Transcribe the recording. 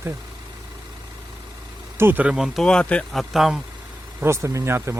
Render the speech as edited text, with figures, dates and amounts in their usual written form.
Тут ремонтувати, а там просто міняти.